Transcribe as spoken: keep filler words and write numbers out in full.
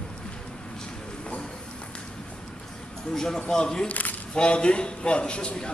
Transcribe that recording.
طنجرة فاضية فاضي فاضي. شو اسمك؟